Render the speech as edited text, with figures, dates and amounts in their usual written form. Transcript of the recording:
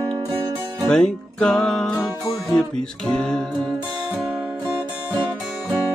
Thank God for hippies kids.